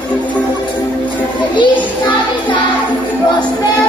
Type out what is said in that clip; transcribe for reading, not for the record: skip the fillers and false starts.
Feliz Navidad, Prospero.